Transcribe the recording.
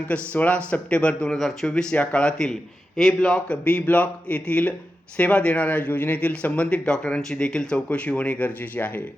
16 September 2024 या काळातील ए block, बी block येथील सेवा देणाऱ्या योजनेतील संबंधित डॉक्टरांची देखील चौकशी होणे गरजेचे आहे.